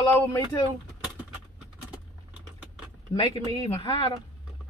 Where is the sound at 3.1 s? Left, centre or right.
Left.